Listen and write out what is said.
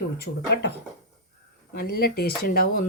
ഒഴിച്ചു കൊടുക്കാം കേട്ടോ. നല്ല ടേസ്റ്റ് ഉണ്ടാവും.